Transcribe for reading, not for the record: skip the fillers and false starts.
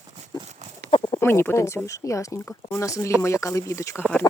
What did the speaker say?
Мені потанцюєш, ясненько. У нас он Ліма, яка лебідочка гарна.